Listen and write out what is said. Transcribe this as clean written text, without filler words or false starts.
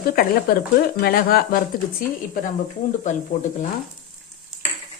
கடலைப்பருப்பு, மிளகா வறுத்துக்குச்சு. இப்போ நம்ம பூண்டு பல் போட்டுக்கலாம்.